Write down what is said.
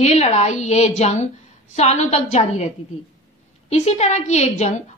ये लड़ाई, ये जंग सालों तक जारी रहती थी। इसी तरह की एक जंग।